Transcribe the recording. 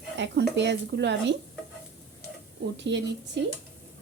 এখন পেঁয়াজগুলো আমি উঠিয়ে নিচ্ছি।